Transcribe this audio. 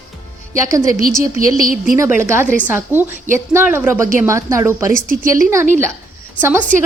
ಯಾಕಂದ್ರೆ ಬಿಜೆಪಿಯಲ್ಲಿ ದಿನ ಬೆಳಗಾದ್ರೆ ಸಾಕು ಯತ್ನಾಳ್ ಅವರ ಬಗ್ಗೆ ಮಾತನಾಡೋ ಪರಿಸ್ಥಿತಿಯಲ್ಲಿ ನಾನಿಲ್ಲ. ಸಮಸ್ಯೆಗಳು.